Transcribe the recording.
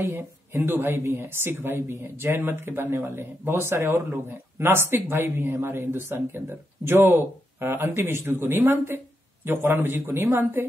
हैं, हिंदू भाई भी हैं, सिख भाई भी हैं, जैन मत के मानने वाले हैं, बहुत सारे और लोग हैं, नास्तिक भाई भी हैं हमारे हिंदुस्तान के अंदर, जो अंतिम ईशदूत को नहीं मानते, जो कुरान मजीद को नहीं मानते।